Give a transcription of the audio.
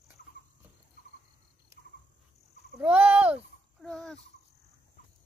Rose. Rose.